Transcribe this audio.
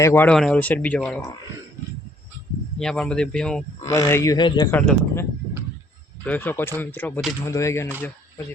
એક વાડો અને ઓલી સાઈડ બીજો વાડો. અહીંયા પણ બધી ભેહું બંધ થઈ ગયું છે, દેખાડતો તમને. જોઈ શકો છો મિત્રો, બધી ભેહું દોઈ ગયા ને પછી.